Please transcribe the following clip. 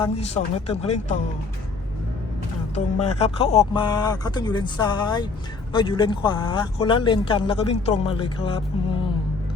รั้งที่สองแล้วเติมคันเร่งต่อ ตรงมาครับเขาออกมาเขาต้องอยู่เลนซ้าย เราอยู่เลนขวาคนละเลนกันแล้วก็วิ่งตรงมาเลยครับ